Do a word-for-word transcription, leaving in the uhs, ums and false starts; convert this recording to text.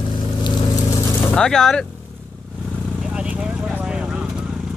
I got it. Yeah, I need you to turn around.